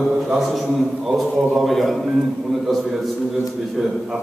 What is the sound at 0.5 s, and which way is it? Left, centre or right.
A man's voice, centre.